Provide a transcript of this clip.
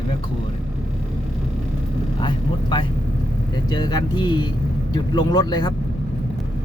แมคโครเนี่ย ไปมุดไป เดี๋ยวเจอกันที่จุดลงรถเลยครับ